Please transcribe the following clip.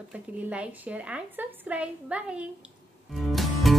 तब तक के लिए like, share and subscribe. Bye.